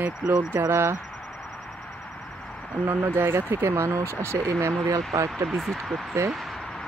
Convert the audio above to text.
লোক যারা অন্যান্য জায়গা থেকে মানুষ আসে এই মেমোরিয়াল পার্কটা ভিজিট করতে।